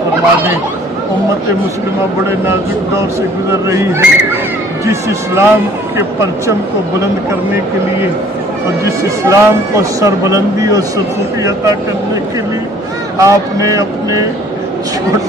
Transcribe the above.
फरमा दें। उम्मत मुस्लिमा बड़े नाजुक दौर से गुजर रही है। जिस इस्लाम के परचम को बुलंद करने के लिए और जिस इस्लाम को सरबुलंदी और सुरखी अता करने के लिए आपने अपने छोटे।